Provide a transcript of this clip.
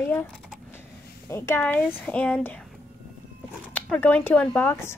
Guys, and we're going to unbox.